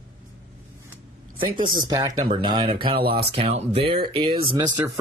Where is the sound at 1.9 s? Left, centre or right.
Centre.